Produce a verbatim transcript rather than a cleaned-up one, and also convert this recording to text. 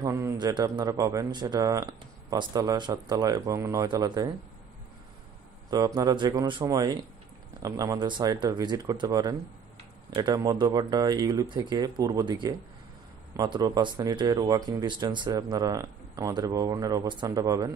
এখন যেটা আপনারা পাবেন সেটা পাঁচতলা, সাততলা এবং নয়তলাতে। তো আপনারা যে কোনো সময় আমাদের সাইটটা ভিজিট করতে পারেন। এটা মধ্যবাড্ডা ইউলিপ থেকে পূর্ব দিকে মাত্র পাঁচ মিনিটের ওয়াকিং ডিস্টেন্সে আপনারা আমাদের ভবনের অবস্থানটা পাবেন।